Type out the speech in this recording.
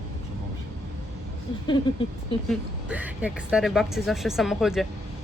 Trzymam się. Jak stare babcie zawsze w samochodzie.